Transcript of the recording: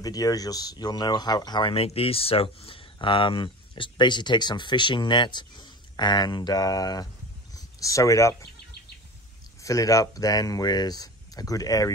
Videos, you'll know how I make these. So just basically take some fishing net and sew it up, fill it up then with a good airy.